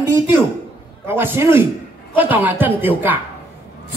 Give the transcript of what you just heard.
里长，佮我心里，阁当来踮著甲。